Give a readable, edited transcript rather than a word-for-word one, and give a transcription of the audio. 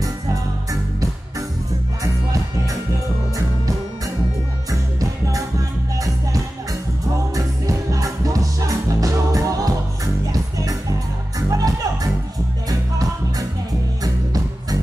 That's what they do. They don't understand. Only still I push on the through. Yes, they laugh. What they do? They call me names.